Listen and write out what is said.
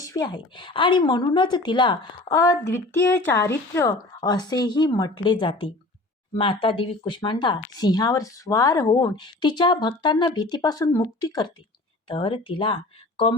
आहे आणि म्हणूनच तिला अद्वितीय चारित्र्य असेही म्हटले जाते. माता देवी कुष्मांडा सिंहावर स्वार होऊन तिच्या भक्तांना भीतीपासून मुक्ती करते, तर तिला.